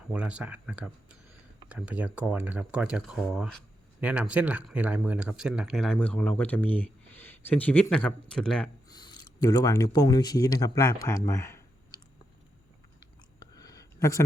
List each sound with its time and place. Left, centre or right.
0.1 s speech: centre
8.9 s speech: centre
13.4 s a sound: centre